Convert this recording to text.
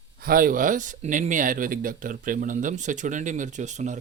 Hi was, నేను మీ ayurvedic doctor Premanandam. So చూడండి, మీరు చూస్తున్నారు.